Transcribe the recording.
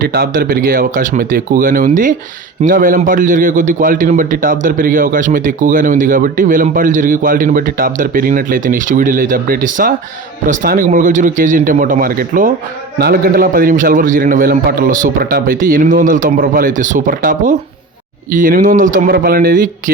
Top ధర పెరిగే అవకాశం అయితే ఎక్కువగానే ఉంది. ఇంకా వేలంపాట్లు జరిగే కొద్దీ క్వాలిటీని బట్టి టాప్ ధర పెరిగే అవకాశం అయితే ఎక్కువగానే ఉంది. కాబట్టి వేలంపాట్లు జరిగే క్వాలిటీని బట్టి టాప్ ధర పెరిగినట్లయితే నెక్స్ట్ వీడియోలో అయితే అప్డేట్ ఇస్తా. ప్రస్తుతానికి ములకలచెరువు కేజీ టమోటా మార్కెట్లో 4 గంటల 10 నిమిషాల వరకు జరిగిన వేలంపాటల్లో సూపర్ టాప్ అయితే 890 రూపాయలు అయితే సూపర్ టాపు. ఈ 890 రూపాయలు అనేది.